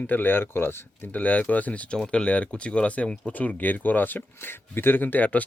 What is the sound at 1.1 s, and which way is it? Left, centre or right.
Speech, left.